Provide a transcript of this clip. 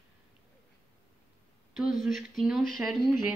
Todos os que tinham um cheiro nojento.